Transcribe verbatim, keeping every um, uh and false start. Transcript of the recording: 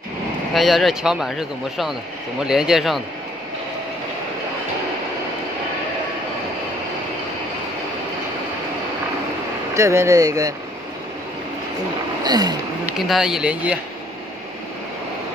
看一下这墙板是怎么上的，怎么连接上的。这边这一根，跟它一连接。